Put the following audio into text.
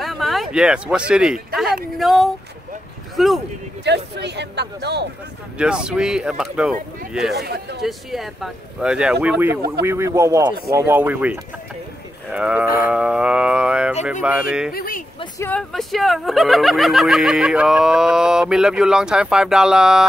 Am I? Yes, what city? I have no clue. Je suis in Bordeaux. Je suis à Bordeaux. Yeah. Je suis à Bordeaux. Yeah, oui, wa, wa, wa, wa, oui, oui. Oh, everybody. Oui, oui, monsieur, monsieur. Oui, oui. Oh, me love you long time, $5.